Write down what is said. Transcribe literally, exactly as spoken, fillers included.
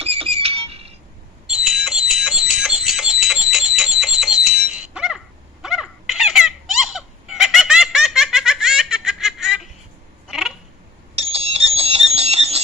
(no speech)